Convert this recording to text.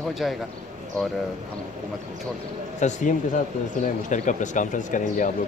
हो जाएगा और हम हुकूमत को छोड़ देंगे। सर, सीएम के साथ सुना है मुश्तरका प्रेस कॉन्फ्रेंस करेंगे आप लोग।